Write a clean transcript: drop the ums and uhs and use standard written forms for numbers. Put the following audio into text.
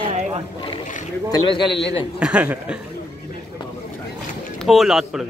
चल इसका ले लेते हैं। ओ लात पड़ गई।